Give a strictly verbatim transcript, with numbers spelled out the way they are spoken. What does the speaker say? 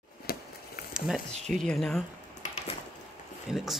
I'm at the studio now. It looks